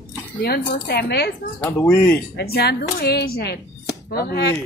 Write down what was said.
De onde você é mesmo? Janduí. É de Janduí, gente. Janduí.